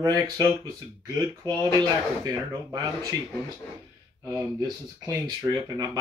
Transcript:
Rag soaked with some good quality lacquer thinner. Don't buy the cheap ones. This is a Klean-Strip, and I